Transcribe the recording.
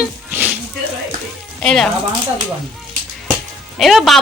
এই দেখো, এবার।